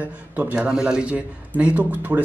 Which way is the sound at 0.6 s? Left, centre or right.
Centre.